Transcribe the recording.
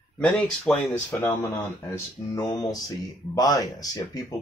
Many explain this phenomenon as normalcy bias, yet people